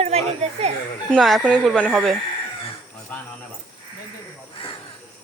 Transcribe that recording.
না, এখনই কুরবানি হবে।